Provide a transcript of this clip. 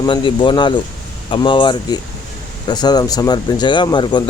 మంది బోనాలు అమ్మవారికి ప్రసాదం సమర్పించగా మరికొంత.